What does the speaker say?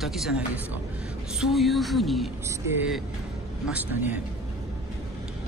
だけじゃないですか。そういうふうにしてましたね。